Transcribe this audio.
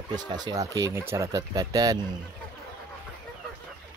Habis kasih lagi ngejar berat badan.